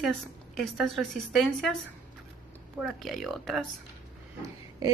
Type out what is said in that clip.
Estas resistencias, por aquí hay otras.